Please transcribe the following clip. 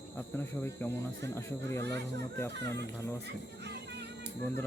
আপনারা সবাই কেমন আছেন? আশা করি আল্লাহর রহমতে আপনারা অনেক ভালো আছেন। বন্ধুরা।